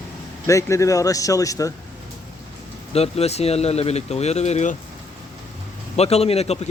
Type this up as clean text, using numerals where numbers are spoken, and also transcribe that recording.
Bekledi ve araç çalıştı. Dörtlü ve sinyallerle birlikte uyarı veriyor. Bakalım yine kapı.